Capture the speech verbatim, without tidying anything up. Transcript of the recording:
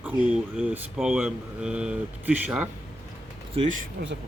Z Połem Ptysia. Ptyś, można.